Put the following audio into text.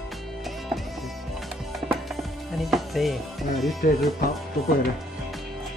อันนี้ display Display คือพับตัวเปิดเลย